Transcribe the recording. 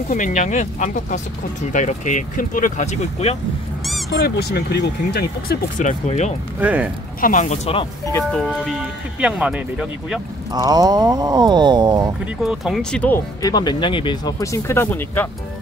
핑크 멘양은 암컷과 수컷 둘 다 이렇게 큰 뿔을 가지고 있고요. 털을 보시면 그리고 굉장히 복슬복슬할 거예요. 네. 파마한 것처럼. 이게 또 우리 흑비양만의 매력이고요. 아. 그리고 덩치도 일반 멘양에 비해서 훨씬 크다 보니까.